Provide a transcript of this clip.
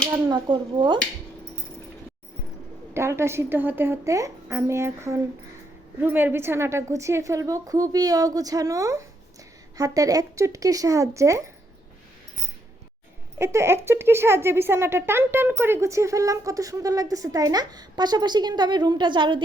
রান্না করব। ডালটা সিদ্ধ হতে হতে আমি এখন রুমের বিছানাটা গুছিয়ে ফেলবো। খুবই অগুছানো, হাতের এক চুটকির সাহায্যে, এতো এক চুটকির সাহায্যে বিছানাটা টান টান করে গুছিয়ে ফেললাম। কত সুন্দর লাগতেছে তাই না? পাশাপাশি কিন্তু আমি রুমটা ঝাড়ু।